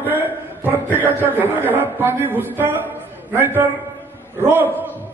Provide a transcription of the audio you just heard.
प्रत्येकाच्या घराघरात पाणी घुसतं, नाहीतर रोज.